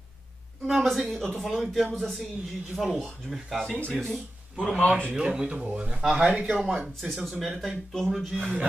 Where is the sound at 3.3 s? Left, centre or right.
Centre.